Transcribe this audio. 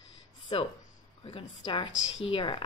So we're going to start here.